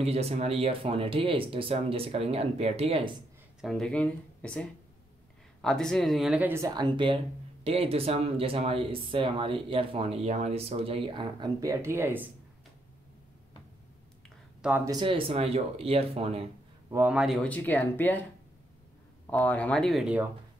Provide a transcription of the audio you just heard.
कि जैसे हमारी ईयरफोन है, ठीक है, तो इसे हम जैसे करेंगे अनपेयर, ठीक है। इसे हम देखेंगे इसे आप जैसे यहाँ लिखा है जैसे अनपेयर, ठीक है, तो इसे हम जैसे हमारी इससे हमारी ईयरफोन है ये हमारी इससे हो जाएगी अनपेयर, ठीक है। इस तो आप जैसे इस हमारी जो ईयरफोन है वो हमारी हो चुकी है अनपेयर और हमारी वीडियो।